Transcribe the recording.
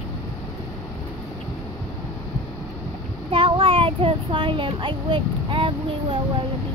That's why I couldn't find him. I went everywhere.